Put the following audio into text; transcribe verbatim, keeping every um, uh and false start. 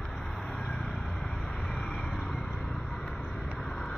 (no speech)